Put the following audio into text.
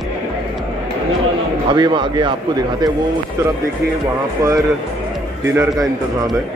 अभी हम आगे आपको दिखाते हैं, वो उस तरफ देखिए वहाँ पर डिनर का इंतज़ाम है।